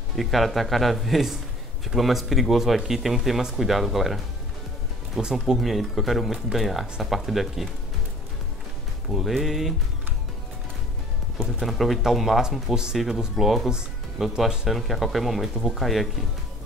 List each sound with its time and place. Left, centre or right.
0.1 s speech: centre
9.1 s speech: centre
11.6 s speech: centre
13.4 s speech: centre
13.7 s music: centre
14.7 s speech: centre